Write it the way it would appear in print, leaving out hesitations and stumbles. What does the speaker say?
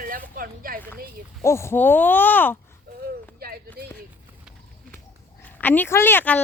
แล้วเมื่อก่อนมันใหญ่กว่านี้อีก โอ้โห เออมันใหญ่กว่านี้อีก อันนี้เขาเรียกอะไร